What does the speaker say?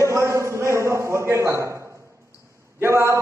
Word तो सुना ही होगा, फॉरगेट वाला। जब आप